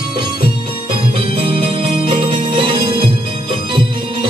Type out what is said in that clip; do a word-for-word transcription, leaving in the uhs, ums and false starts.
(no speech)